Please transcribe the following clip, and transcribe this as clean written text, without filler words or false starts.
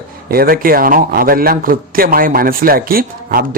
ഏതൊക്കെയാണോ അതെല്ലാം കൃത്യമായി മനസ്സിലാക്കി.